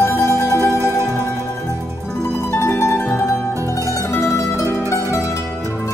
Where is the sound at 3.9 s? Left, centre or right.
Left.